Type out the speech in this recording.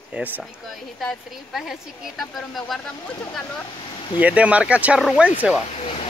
Esa. Mi cobijita de tripa es chiquita, pero me guarda mucho calor. Y es de marca charruense, va.